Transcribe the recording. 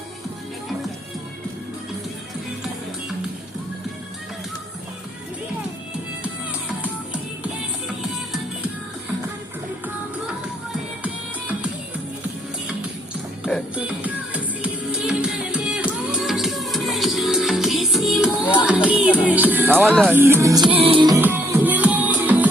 আমার নয়।